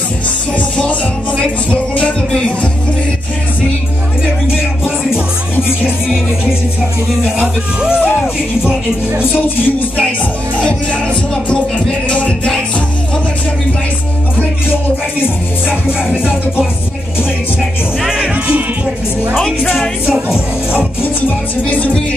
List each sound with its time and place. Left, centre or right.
0.6 s music: left
4.6 s music: centre
7.3 s speech: centre
9.2 s music: left
12.1 s music: left
15.7 s music: centre
18.1 s music: right
20.1 s speech: centre